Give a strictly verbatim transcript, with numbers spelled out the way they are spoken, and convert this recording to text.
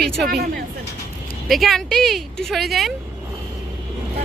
ছবি দেখে আন্টি একটু সরে যান।